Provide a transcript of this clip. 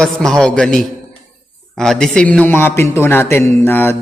Mahogany. The same nung mga pinto natin.